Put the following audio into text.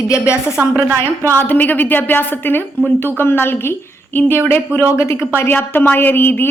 വിദ്യാഭ്യാസ സമ്പ്രദായം പ്രാഥമിക വിദ്യാഭ്യാസത്തിന് മുൻതൂക്കം നൽകി ഇന്ത്യയുടെ പുരോഗതിക്ക് പര്യാപ്തമായ രീതിയിൽ.